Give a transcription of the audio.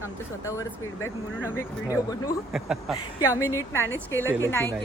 आमच्या स्वतःवरच फीडबॅक म्हणून आम्ही एक व्हिडिओ बनवू की आम्ही नीट मॅनेज केलं की नाही.